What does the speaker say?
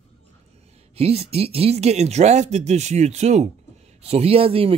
He's getting drafted this year too. So he hasn't even